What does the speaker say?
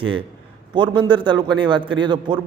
છે. પોરબંદર તાલુકાની વાત કરીએ તો.